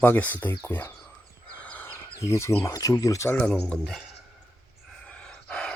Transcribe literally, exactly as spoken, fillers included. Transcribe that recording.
박에서도 있고요. 이게 지금 줄기를 잘라 놓은 건데.